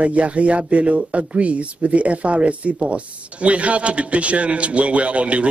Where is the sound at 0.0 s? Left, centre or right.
Right.